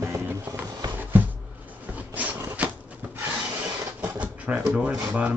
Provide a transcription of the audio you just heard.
Man. Trapdoor at the bottom.